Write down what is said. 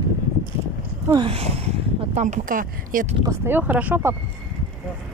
Ой, вот там пока я тут постою, хорошо, пап?